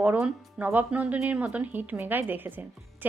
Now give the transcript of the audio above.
বরণ, নবাবনন্দিনীর মতন হিট মেগায় দেখেছেন।